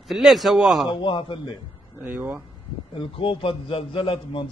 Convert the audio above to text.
في الليل سواها. سواها في الليل. أيوه. الكوفة تزلزلت من.